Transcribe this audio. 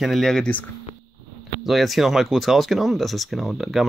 Eine leere Disk. So, jetzt hier nochmal kurz rausgenommen. Das ist genau.